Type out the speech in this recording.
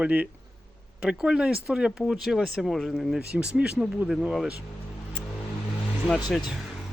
Прикольна історія получилася, може, не всім смішно буде, ну але ж. Значить.